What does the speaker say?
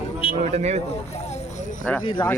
ওইটা নেবে তো। দাঁড়া।